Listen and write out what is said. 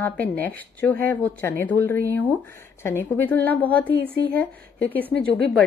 यहाँ पे नेक्स्ट जो है वो चने धुल रही हूँ। चने को भी धुलना बहुत ही इजी है क्योंकि इसमें जो भी बड़े